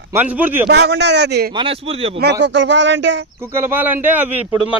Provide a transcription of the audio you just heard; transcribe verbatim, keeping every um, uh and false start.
మనస్ఫూర్తి చెప్పు. బాగుండదు అది. మనస్ఫూర్తి చెప్పు. మన కుక్కల పాలంటే కుక్కల పాలంటే అవి ఇప్పుడు.